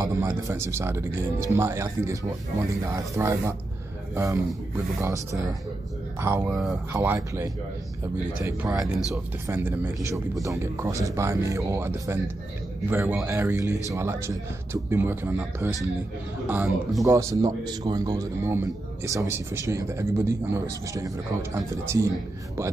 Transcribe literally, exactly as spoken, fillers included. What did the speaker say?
Than my defensive side of the game. It's my, I think it's what one thing that I thrive at um, with regards to how uh, how I play. I really take pride in sort of defending and making sure people don't get crosses by me, or I defend very well aerially. So I like to, to been working on that personally. And with regards to not scoring goals at the moment, it's obviously frustrating for everybody. I know it's frustrating for the coach and for the team, but I